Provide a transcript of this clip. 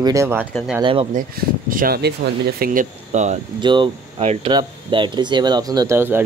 Video में बात करने वाला है अपने Xiaomi phone में जो ultra battery saver option होता है उस।